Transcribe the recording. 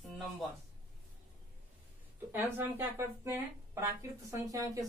Numbers. तो N से हम क्या करते हैं, प्राकृत संख्या के।